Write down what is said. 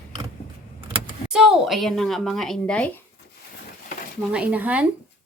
So, ayan na nga mga inday. Mga inahan.